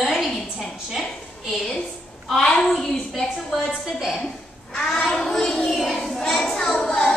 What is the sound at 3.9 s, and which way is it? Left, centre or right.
Speech, centre.